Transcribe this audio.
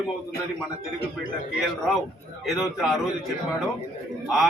అవుతుందని మన తెలుగు బిడ్డ కేఎల్ రావు ఏదైతే ఆ రోజు చెప్పాడో ఆ.